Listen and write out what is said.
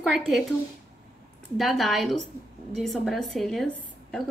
Quarteto da Dailus de sobrancelhas é o que